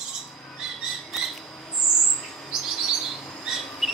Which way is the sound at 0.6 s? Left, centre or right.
Centre.